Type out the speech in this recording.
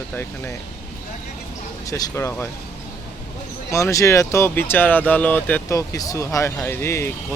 এখানে শেষ করা হয়। মানুষের এত বিচার আদালত, এত কিছু, হায় হায় রে।